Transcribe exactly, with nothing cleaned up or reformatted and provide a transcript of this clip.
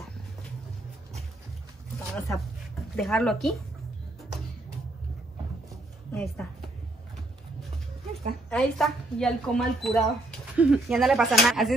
Vamos a dejarlo aquí. Ahí está. Ahí está. Ahí está, ya el comal curado. Ya no le pasa nada. Así.